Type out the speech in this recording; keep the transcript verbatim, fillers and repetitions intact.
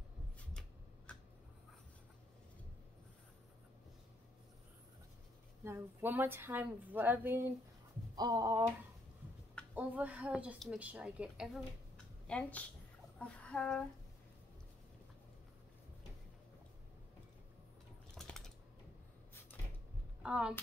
Now one more time, rubbing all over her just to make sure I get every inch of her. Um,